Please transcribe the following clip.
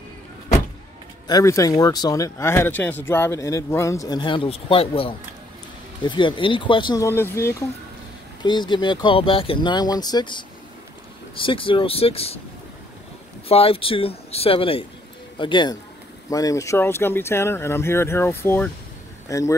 Everything works on it. I had a chance to drive it and it runs and handles quite well. If you have any questions on this vehicle, please give me a call back at 916-606-5278. Again, my name is Charles Gumby Tanner and I'm here at Harold Ford, and we're